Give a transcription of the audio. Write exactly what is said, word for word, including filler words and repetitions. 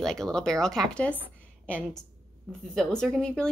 Like a little barrel cactus, and those are gonna be really